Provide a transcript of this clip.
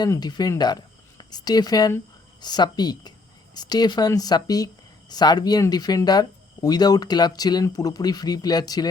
Defender Stefan Savic. Stefan Savic Serbian defender, without club ছিলেন, পুরোপুরি free player ছিলেন।